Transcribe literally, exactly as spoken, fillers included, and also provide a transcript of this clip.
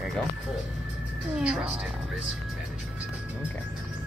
There you go. Trusted risk management. Okay.